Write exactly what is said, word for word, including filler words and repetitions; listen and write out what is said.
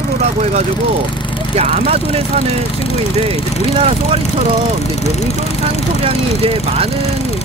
라고 해가지고 이게 아마존에 사는 친구인데, 이제 우리나라 쏘가리처럼 이제 용존 산소량이 이제 많은.